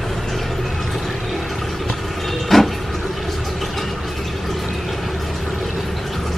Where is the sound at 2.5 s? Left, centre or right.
Centre.